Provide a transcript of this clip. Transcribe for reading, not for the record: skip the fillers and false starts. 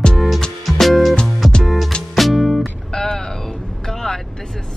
Oh God, this is